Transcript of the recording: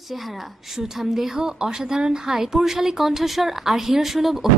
চেহারা, সুঠাম দেহ, অসাধারণ হাইট, পুরুষালী কণ্ঠস্বর আর হিরোসুলভ।